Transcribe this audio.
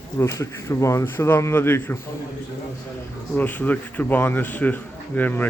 Burası kütüphane. Selamünaleyküm. Burası da kütüphanesi. Yemek.